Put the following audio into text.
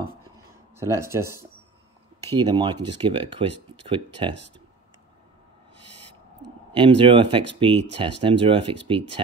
So let's just key the mic and just give it a quick, quick test. M0FXB test, M0FXB test.